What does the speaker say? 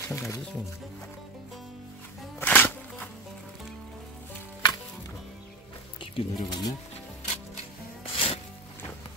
마찬가지죠. 깊게 내려가네.